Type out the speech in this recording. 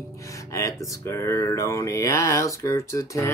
At the skirt on the outskirts of town.